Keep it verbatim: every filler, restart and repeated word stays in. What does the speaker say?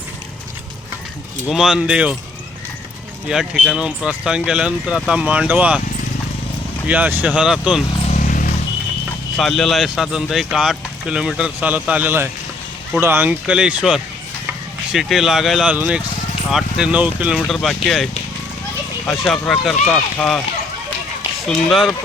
गुमानदेव या ठिकाणाहून प्रस्थान केल्यानंतर आता मांडवा या शहरातून चाललेला आहे. साधारणतः एक आठ किलोमीटर चालत आलेला आहे. पुढं अंकलेश्वर सिटी लागायला अजून एक आठ ते नऊ किलोमीटर बाकी आहे. अशा प्रकारचा हा सुंदर.